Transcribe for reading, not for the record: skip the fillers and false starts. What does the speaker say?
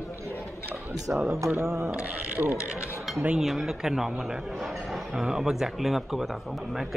ज़्यादा बड़ा तो नहीं है, मतलब खैर नॉर्मल है। अब एग्जैक्टली मैं आपको बताता हूँ। मैं।